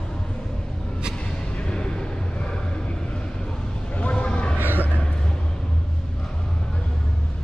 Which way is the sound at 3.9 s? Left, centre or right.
Left.